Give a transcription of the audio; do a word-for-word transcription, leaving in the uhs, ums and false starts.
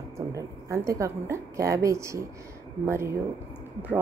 ఉండండి. అంతేకాకుండా క్యాబేజీ మరియు.